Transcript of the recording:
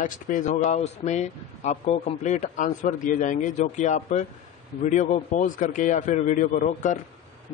Next page होगा उसमें आपको कंप्लीट आंसर दिए जाएंगे, जो कि आप वीडियो को पॉज करके या फिर वीडियो को रोक कर।